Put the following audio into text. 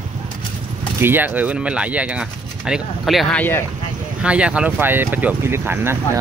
กี่แยกเอ่ยมันไม่หลายแยกจังอ่ะอันนี้เขาเรียก5แยก5แยกทางรถไฟประจวบคีรีขันธ์นะ